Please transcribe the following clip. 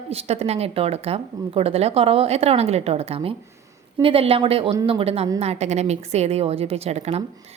ഇഷ്ടത്തിന് അങ്ങ് ഇട്ട് കൊടുക്കാം. കൂടുതലോ കുറവോ എത്ര വേണമെങ്കിലും ഇട്ട് കൊടുക്കാമേ. ഇനി ഇതെല്ലാം കൂടി ഒന്നും കൂടി നന്നായിട്ട് ഇങ്ങനെ മിക്സ് ചെയ്ത് യോജിപ്പിച്ചെടുക്കണം.